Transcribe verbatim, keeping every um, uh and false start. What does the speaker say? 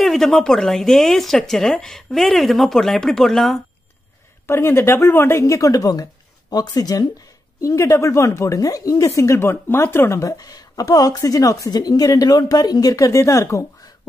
விதமா போடலாம். இதே ஸ்ட்ரக்சரை வேற விதமா போடலாம். எப்படி போடலாம் பாருங்க. இந்த டபுள் பாண்டை இங்க கொண்டு போங்க. ஆக்சிஜன் இங்க டபுள் பாண்ட் போடுங்க, இங்க சிங்கிள் பாண்ட் மாத்திரம் நம்ம. அப்போ ஆக்சிஜன் ஆக்சிஜன் இங்க ரெண்டு லோன் பேர் இங்க இருக்கிறதே தான் இருக்கும்.